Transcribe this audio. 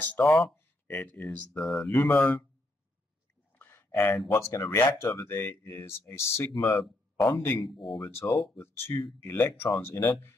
Star. It is the LUMO. And what's going to react over there is a sigma bonding orbital with two electrons in it.